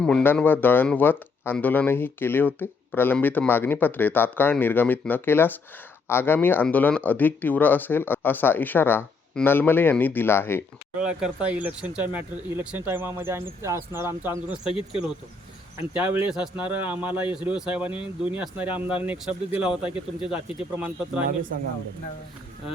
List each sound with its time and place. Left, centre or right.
0.0 s speech: centre
11.0 s speech: centre
15.9 s a man's voice: centre
18.7 s speech: left
19.0 s a man's voice: centre